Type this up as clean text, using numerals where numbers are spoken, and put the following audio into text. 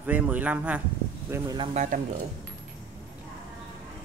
V15 ha, V15 350.